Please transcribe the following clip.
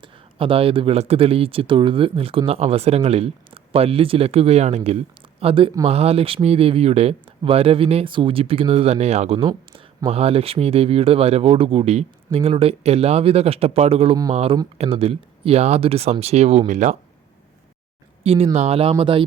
അതായത് വിളക്ക് തെളിയിച്ച് തൊഴുത് നിൽക്കുന്ന അവസരങ്ങളിൽ പല്ല് ചിലക്കുകയാണെങ്കിൽ അത് മഹാലക്ഷ്മി ദേവിയുടെ വരവിനെ സൂചിപ്പിക്കുന്നത് തന്നെയാകുന്നു. മഹാലക്ഷ്മി ദേവിയുടെ വരവോടുകൂടി നിങ്ങളുടെ എല്ലാവിധ കഷ്ടപ്പാടുകളും മാറും എന്നതിൽ യാതൊരു സംശയവുമില്ല. ഇനി നാലാമതായി.